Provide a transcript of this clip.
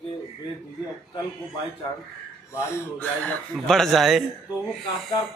बेच दीजिए। अब कल को बाई चांस बारिश हो जाए या बढ़ जाए तो वो काश्तकार।